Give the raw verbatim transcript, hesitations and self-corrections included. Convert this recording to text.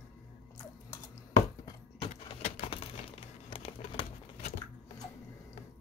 (no speech)